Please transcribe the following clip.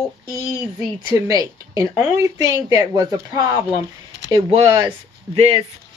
Easy to make. And only thing that was a problem, it was this.